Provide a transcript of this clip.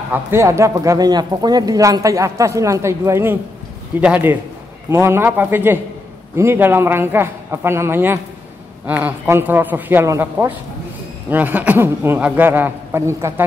AP ada pegawainya. Pokoknya di lantai atas, di lantai 2 ini tidak hadir. Mohon maaf APJ, ini dalam rangka apa namanya kontrol sosial Londa Kos agar peningkatan.